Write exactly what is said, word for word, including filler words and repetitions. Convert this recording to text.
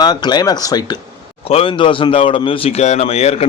Climax fight. Kovind வசந்தாவோட மியூசிக்கை நம்ம ஏற்கனவே.